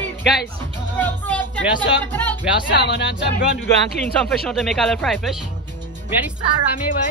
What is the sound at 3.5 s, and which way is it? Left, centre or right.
Speech, centre.